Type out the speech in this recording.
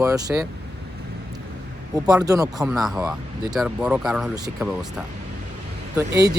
বয়সে উপার্জনক্ষম না হওয়া, যেটার বড় কারণ হলো শিক্ষা ব্যবস্থা। তো এই।